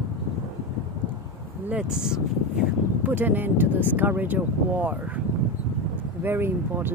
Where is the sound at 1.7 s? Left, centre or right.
Centre.